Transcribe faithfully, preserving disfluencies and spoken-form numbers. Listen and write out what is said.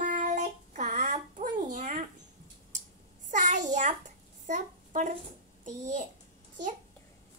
Mereka punya sayap seperti.